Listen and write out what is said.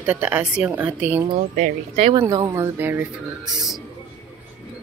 Tataas yung ating mulberry, Taiwan long mulberry fruits.